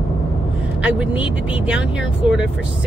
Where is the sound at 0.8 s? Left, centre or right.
Centre.